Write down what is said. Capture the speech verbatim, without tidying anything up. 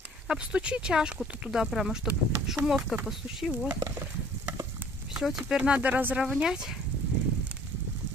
Обстучи чашку-то туда прямо, чтоб шумовкой постучи, вот. Все, теперь надо разровнять.